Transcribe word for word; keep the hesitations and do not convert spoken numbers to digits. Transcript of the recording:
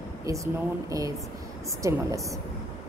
is known as stimulus.